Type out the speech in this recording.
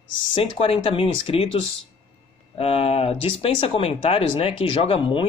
140 mil inscritos. Dispensa comentários, né? Que joga muito.